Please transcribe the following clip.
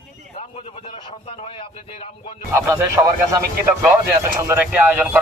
রামগঞ্জ উপজেলার সন্তান হয়ে আপনি যে রামগঞ্জ আপনাদের সবার কাছে আমি কৃতজ্ঞ যে এত সুন্দর একটি আয়োজন।